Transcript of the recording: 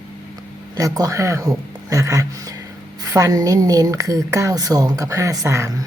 แล้วก็ 56 นะคะ ฟันเน้นๆคือ 92 กับ 53